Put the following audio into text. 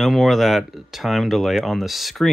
No more of that time delay on the screen.